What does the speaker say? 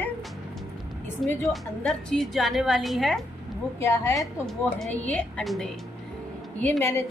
इसमें जो अंदर चीज़ जाने वाली है वो क्या है, तो वो है ये अंडे। ये मैंने